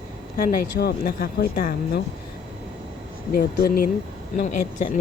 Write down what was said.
ท่านใดชอบนะคะ ค่อยตามเนาะ เดี๋ยวตัวเน้นน้องแอดจะ